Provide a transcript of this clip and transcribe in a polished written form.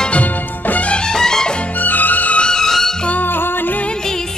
कौन।